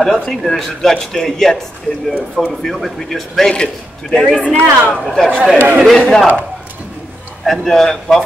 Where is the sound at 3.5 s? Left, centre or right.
Centre.